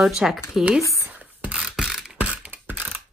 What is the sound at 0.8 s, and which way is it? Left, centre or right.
Speech, left.